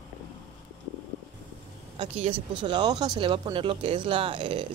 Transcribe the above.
Aquí ya se puso la hoja, se le va a poner lo que es el